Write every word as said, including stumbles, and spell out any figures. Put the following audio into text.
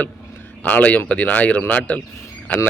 ஆலயம் பதினாயிரம் நாட்டல், அன்ன.